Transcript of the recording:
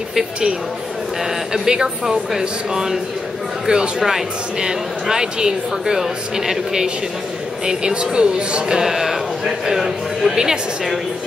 15, a bigger focus on girls' rights and hygiene for girls in education, in schools would be necessary.